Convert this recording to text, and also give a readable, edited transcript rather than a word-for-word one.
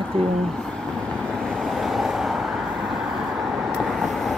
Ito yung